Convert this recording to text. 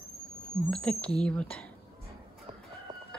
Вот такие вот.